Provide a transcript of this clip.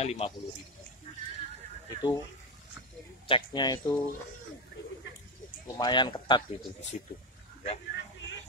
50.000. Itu ceknya itu lumayan ketat itu di situ ya.